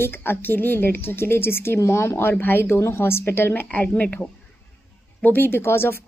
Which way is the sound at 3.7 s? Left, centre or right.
Left.